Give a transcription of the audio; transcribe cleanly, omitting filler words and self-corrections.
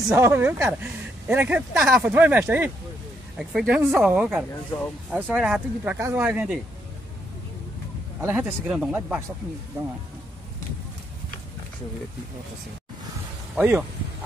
Anzol, viu, cara? Ele aqui é tarrafa, não foi, mestre, aí? Aqui foi de anzol, cara. De anzol. Aí você vai levar tudo pra casa ou vai vender? Levanta esse grandão lá de baixo, só pra me dar uma... Deixa eu ver aqui. Assim. Olha aí, ó.